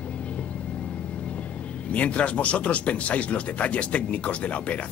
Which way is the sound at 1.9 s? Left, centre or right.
Left.